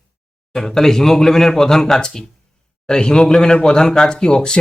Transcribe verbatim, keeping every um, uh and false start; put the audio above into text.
চলো, তাহলে হিমোগ্লোবিনের প্রধান কাজ কি? তাহলে হিমোগ্লোবিনের প্রধান কাজ কি? অক্সিজেন।